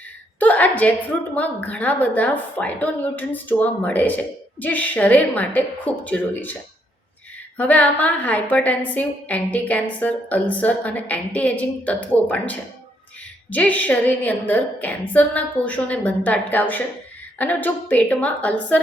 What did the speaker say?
તો આ જેકફ્રૂટમાં ઘણા બધા ફાઇટોન્યુટ્રિયન્ટ્સ જોવા મળે છે, જે શરીર માટે ખૂબ જરૂરી છે. હવે આમાં હાઇપરટેન્સિવ, anti cancer, ulcer અને એન્ટી એજિંગ તત્વો પણ છે, જે શરીરની અંદર કેન્સરના કોષોને બનતા અટકાવશે અને જો પેટમાં અલ્સર.